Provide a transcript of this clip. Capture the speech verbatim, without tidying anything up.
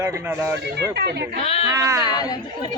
लग्नाला आले होय पल्लवी. हा.